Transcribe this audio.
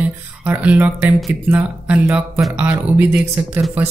हैं और unlock time कितना अनलॉक पर आर वो भी देख सकते हैं और फर्स्ट।